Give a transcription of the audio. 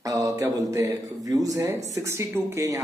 क्या बोलते हैं व्यूज है, 62K यहाँ।